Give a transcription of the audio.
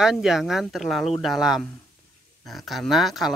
Jangan terlalu dalam. Nah, karena kalau